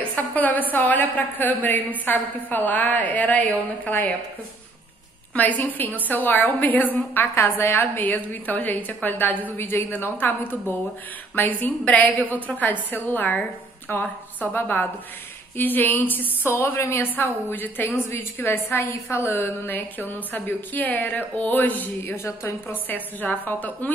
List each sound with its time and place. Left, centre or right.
0.1 s a woman's voice: left
5.6 s a woman's voice: left
7.3 s a woman's voice: left
16.4 s a woman's voice: left
22.7 s a woman's voice: left